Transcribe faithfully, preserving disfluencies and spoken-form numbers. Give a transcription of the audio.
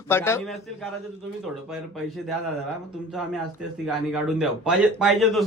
गाणी नसतील करायचं तर तुम्ही थोडं पैसे द्या दादा, मग तुमचं आम्ही असते असती गाणी काढून द्या. पाहिजे पाहिजे तो.